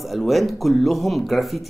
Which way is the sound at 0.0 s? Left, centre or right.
Centre.